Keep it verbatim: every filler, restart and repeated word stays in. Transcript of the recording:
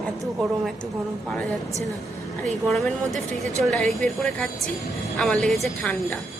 এত গরম, এত গরম, পারা যাচ্ছে না। আর এই গরমের মধ্যে ফ্রিজের জল ডাইরেক্ট বের করে খাচ্ছি, আমার লেগেছে ঠান্ডা।